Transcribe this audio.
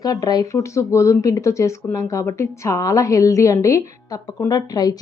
ఇంకా dry fruits గోధుమ పిండితో చేసుకున్నాం కాబట్టి చాలా హెల్దీ అండి. తప్పకుండా ట్రై.